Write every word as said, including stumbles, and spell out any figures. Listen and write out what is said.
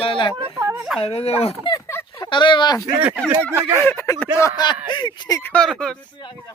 আরে দেবো। আরে বাপ, কি করো?